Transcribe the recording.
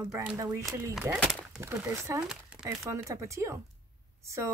Brand that we usually get, but this time I found a Tapatio. So.